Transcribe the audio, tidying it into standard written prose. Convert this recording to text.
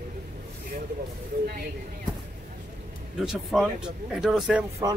এটা হচ্ছে ফ্রন্ট, এটারও সেম ফ্রন্ট।